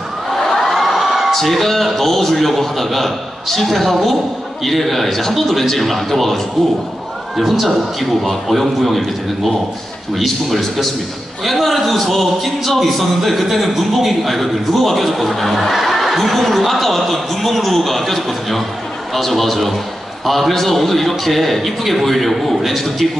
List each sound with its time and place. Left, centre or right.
0.5 s crowd: centre
1.3 s a man's voice: centre